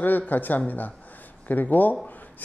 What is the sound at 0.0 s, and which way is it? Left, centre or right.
A woman's voice, left.